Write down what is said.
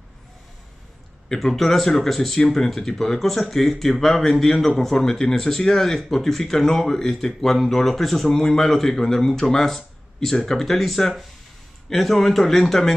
El productor hace lo que hace siempre en este tipo de cosas, que es que va vendiendo conforme tiene necesidades, cuotifica, no, cuando los precios son muy malos tiene que vender mucho más y se descapitaliza. En este momento lentamente.